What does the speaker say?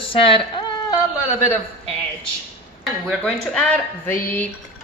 Add a little bit of edge. And we're going to add the